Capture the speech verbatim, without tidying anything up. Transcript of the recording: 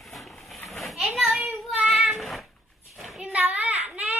Hello everyone. Xin chào các bạn nha.